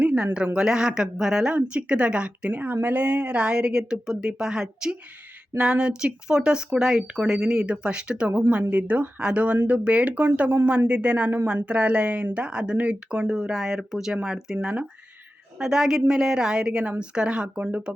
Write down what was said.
ನಾನು ರಂಗೋಲಿ ಹಾಕಕ್ಕೆ ಬರಲ್ಲ, ಒಂದು ಚಿಕ್ಕದಾಗಿ ಹಾಕ್ತೀನಿ. ಆಮೇಲೆ ರಾಯರಿಗೆ ತುಪ್ಪದ ದೀಪ ಹಚ್ಚಿ ನಾನು ಚಿಕ್ಕ ಫೋಟೋಸ್ ಕೂಡ ಇಟ್ಕೊಂಡಿದ್ದೀನಿ. ಇದು ಫಸ್ಟ್ ತೊಗೊಂಬಂದಿದ್ದು, ಅದು ಒಂದು ಬೇಡ್ಕೊಂಡು ತೊಗೊಂಬಂದಿದ್ದೆ ನಾನು ಮಂತ್ರಾಲಯದಿಂದ. ಅದನ್ನು ಇಟ್ಕೊಂಡು ರಾಯರ ಪೂಜೆ ಮಾಡ್ತೀನಿ ನಾನು. ಅದಾಗಿದ್ಮೇಲೆ ರಾಯರಿಗೆ ನಮಸ್ಕಾರ ಹಾಕ್ಕೊಂಡು.